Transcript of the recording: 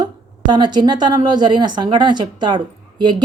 తన చిన్నతనంలో జరిగిన సంఘటన చెప్తాడు.